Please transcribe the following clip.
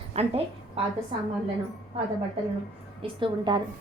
అంటే పాత సామాన్లను, పాత బట్టలను ఇస్తూ ఉంటారు.